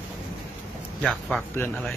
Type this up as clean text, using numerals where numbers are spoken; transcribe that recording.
อยากฝากเตือนอะไร